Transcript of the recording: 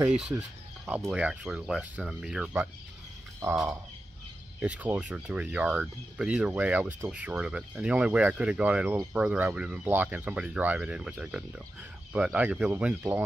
Pace is probably actually less than a meter, but it's closer to a yard. But either way, I was still short of it. And the only way I could have got it a little further, I would have been blocking somebody driving in, which I couldn't do. But I could feel the wind blowing.